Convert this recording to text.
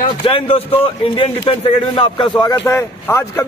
जय हिंद दोस्तों, Indian defence academy में आपका स्वागत है। आज का।